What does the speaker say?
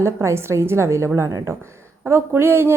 Price റേഞ്ചിൽ available ആണ് കേട്ടോ. അപ്പോൾ കുളി കഴിഞ്ഞ്.